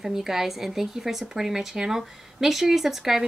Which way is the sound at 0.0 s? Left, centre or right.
Centre.